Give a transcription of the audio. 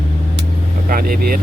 อาการ ABS.